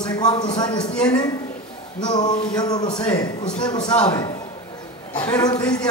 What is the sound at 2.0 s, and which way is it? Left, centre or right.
Speech, centre.